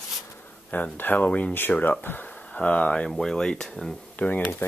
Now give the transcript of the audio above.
And Halloween showed up. I am way late in doing anything.